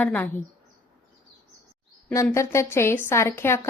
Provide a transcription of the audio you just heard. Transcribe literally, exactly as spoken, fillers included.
नाही. नंतर त्याचे सारखे आकार.